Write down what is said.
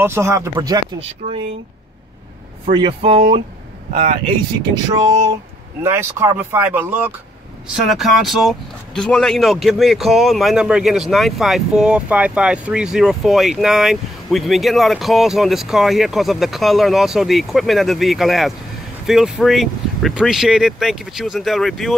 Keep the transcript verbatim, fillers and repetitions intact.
Also have the projecting screen for your phone, uh, A C control, nice carbon fiber look, center console. Just wanna let you know, give me a call. My number again is nine five four, five five three, zero four eight nine. We've been getting a lot of calls on this car here because of the color and also the equipment that the vehicle has. Feel free, we appreciate it. Thank you for choosing Delray Buick.